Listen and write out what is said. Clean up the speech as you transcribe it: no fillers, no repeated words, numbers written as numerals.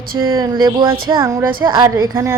হচ্ছে লেবু আছে, আঙুর আছে, আর এখানে।